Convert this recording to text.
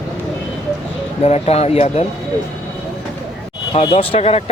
দেন একটা ইয়া দেন। হ্যাঁ, 10 টাকার একটা।